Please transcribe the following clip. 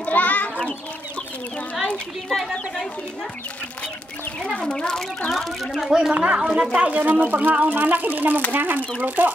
Ay, sige na, inatagay, sige na. Uy, mga na tayo na mo pangaon anak, hindi na mo ganahan kung luto.